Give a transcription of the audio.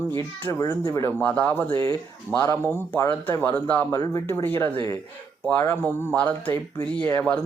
இற்று விழுந்துவிடும். அதாவது மரமும் பழத்தை வருந்தாமல் விட்டுவிடுகிறது. பழமும் மரத்தை பிரிய.